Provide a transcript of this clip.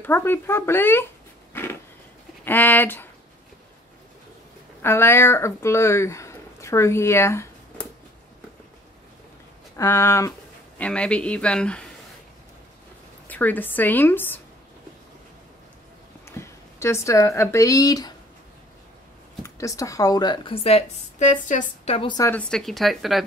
Probably add a layer of glue through here, and maybe even through the seams. Just a bead just to hold it, because that's just double-sided sticky tape that I've